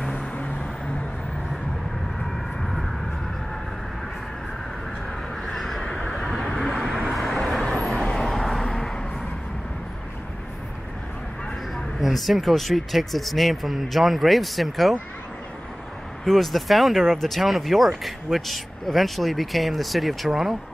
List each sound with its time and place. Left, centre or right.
0.1 s vehicle: left
2.2 s vehicle: centre
5.4 s crow: centre
5.9 s vehicle: left
6.1 s vehicle: centre
7.1 s vehicle: centre
7.9 s vehicle: centre
11.7 s speech: centre
16.3 s speech: centre